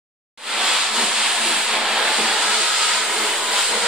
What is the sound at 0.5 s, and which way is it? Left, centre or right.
Hiss, centre.